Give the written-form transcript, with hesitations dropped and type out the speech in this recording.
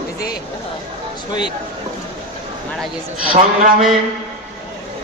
শহীদ মারা গেছে। সংগ্রামী।